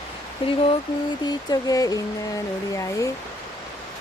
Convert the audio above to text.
그리고 그 뒤쪽에 있는 우리 아이.